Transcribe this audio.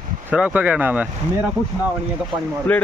Sir, आपका क्या नाम है? मेरा कुछ नाम नहीं है, गप्पा नहीं मारो। प्लेट।